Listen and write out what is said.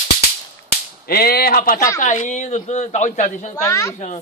É, rapaz, tá caindo. Tá deixando cair no chão.